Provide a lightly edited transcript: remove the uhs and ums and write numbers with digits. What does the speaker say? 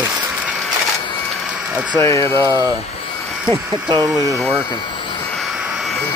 I'd say it totally is working.